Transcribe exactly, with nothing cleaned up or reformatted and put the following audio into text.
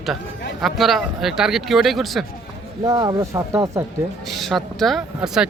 আপনারা টার্গেট কি ওইটাই করছেন? না, আমরা সাতটা আর চারটে। সাতটা আর চারটে।